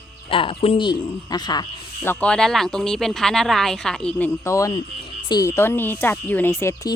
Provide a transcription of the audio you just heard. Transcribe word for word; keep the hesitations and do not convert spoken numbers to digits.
คุณหญิงนะคะ แล้วก็ด้านหลังตรงนี้เป็นพระนารายณ์ค่ะอีกหนึ่งต้น สี่ต้นนี้จัดอยู่ในเซตที่